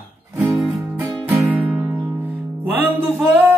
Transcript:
Quando